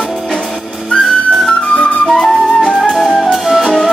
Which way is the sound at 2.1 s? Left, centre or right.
Centre.